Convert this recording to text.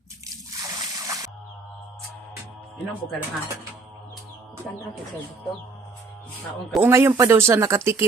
Inom po ka lang ha. Kaon ka. Oo, ngayon pa daw siya nakatikim.